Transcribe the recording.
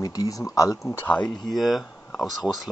Mit diesem alten Teil hier aus Roßlau.